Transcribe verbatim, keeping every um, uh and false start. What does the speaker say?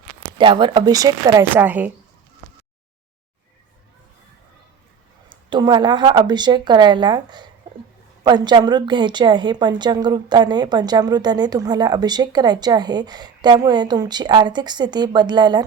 त्यावर अभिषेक करायचा आहे. तुम्हाला हा अभिषेक करायला पंचामृत घ्यायचे आहे. पंचामृताने पंचामृताने तुम्हाला अभिषेक करायचे आहे. त्यामुळे तुमची आर्थिक स्थिती बदलायला.